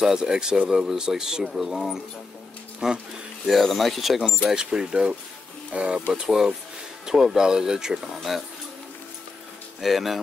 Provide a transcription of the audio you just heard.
Size XL though, but it's like super long. Huh? Yeah, the Nike check on the back's pretty dope. But $12, they're tripping on that. Yeah, now.